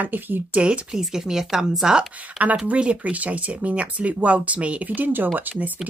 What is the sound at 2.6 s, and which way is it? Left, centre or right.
Speech, right.